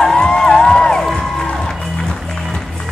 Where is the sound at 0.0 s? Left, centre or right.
Centre.